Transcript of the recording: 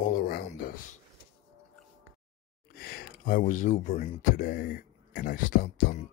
All around us. I was Ubering today and I stopped on